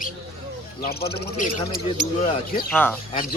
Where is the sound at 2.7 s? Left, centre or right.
Centre.